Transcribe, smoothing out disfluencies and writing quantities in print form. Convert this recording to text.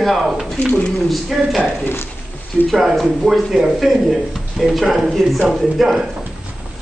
How people use scare tactics to try to voice their opinion and try to get something done.